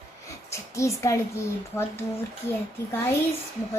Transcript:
छत्तीसगढ़ की, बहुत दूर की है थी गाइस, बहुत।